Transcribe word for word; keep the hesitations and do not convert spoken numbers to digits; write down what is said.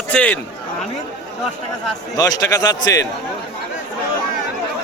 চাচ্ছেন? আমি দশ টাকা চাচ্ছি। দশ টাকা চাচ্ছেন।